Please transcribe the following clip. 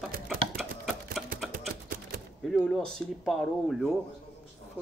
Ele olhou assim, ele parou, olhou.